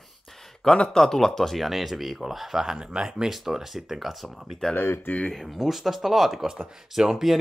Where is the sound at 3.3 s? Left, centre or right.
Centre.